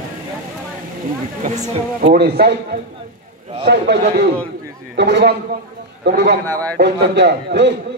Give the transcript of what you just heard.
ପୁଣି side side ପାଇଛନ୍ତି Tumudibandha. Tumudibandha point ସଂଖ୍ୟା 3।